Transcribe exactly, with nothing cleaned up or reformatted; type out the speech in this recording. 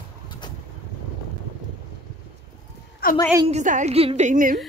Ama en güzel gül benim.